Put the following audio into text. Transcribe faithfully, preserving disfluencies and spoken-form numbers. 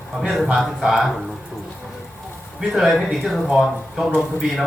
ประเภทสถานศึกษา วิทยาลัยเทคนิคยโสธรชมรม To Be.